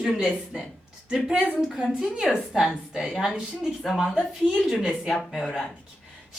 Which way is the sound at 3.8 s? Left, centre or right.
Centre.